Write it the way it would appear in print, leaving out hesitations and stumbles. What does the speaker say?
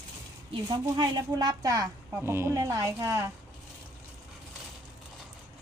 อิ่มทั้งผู้ให้และผู้รับจ้ะขอบพระคุณหลาย ๆ ค่ะ